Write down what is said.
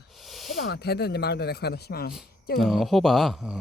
호박은 되든지 말든지 그래도 심하는. 호박.